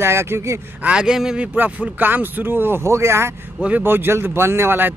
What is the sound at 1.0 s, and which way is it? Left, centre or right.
Speech, centre.